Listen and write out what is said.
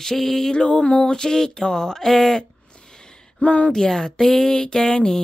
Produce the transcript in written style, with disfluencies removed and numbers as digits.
Xí lu mù xí cho e mong địa tê che ni.